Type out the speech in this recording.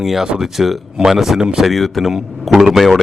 ആസ്വദിച്ച് മനസ്സിനും ശരീരത്തിനും കുളിർമയോടെ.